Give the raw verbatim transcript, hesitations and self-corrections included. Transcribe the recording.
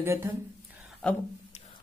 गया था। अब।